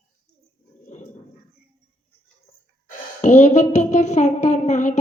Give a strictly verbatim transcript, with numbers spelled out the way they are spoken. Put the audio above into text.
ദൈവത്തിന്റെ സ്വന്തം നാട്.